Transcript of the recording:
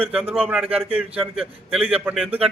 మీరు చంద్రబాబు నాయుడు గారికి ఈ విషయాన్ని తెలియజెప్పండి. ఎందుకంటే